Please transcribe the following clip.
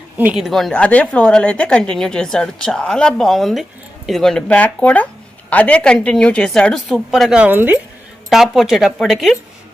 మీకు ఇదిగోండి, అదే ఫ్లోరల్ అయితే కంటిన్యూ చేశాడు. చాలా బాగుంది. ఇదిగోండి, బ్యాక్ కూడా అదే కంటిన్యూ చేశాడు. సూపర్గా ఉంది. టాప్ వచ్చేటప్పటికి.